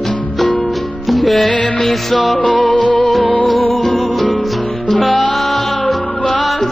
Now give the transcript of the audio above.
Que mis ojos.